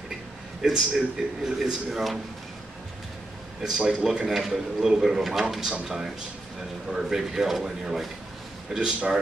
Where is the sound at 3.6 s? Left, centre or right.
Centre.